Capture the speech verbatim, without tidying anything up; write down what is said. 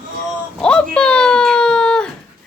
Hoppa!